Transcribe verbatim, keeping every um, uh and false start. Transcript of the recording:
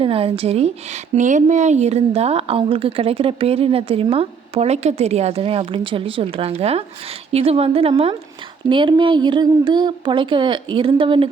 இல்லைனாலும் சரி, நேர்மையாக இருந்தால் அவங்களுக்கு கிடைக்கிற பேர் என்ன தெரியுமா? பொழைக்க தெரியாதவன் அப்படின்னு சொல்லி சொல்கிறாங்க. இது வந்து நம்ம நேர்மையாக இருந்து பொழைக்க இருந்தவனுக்கு.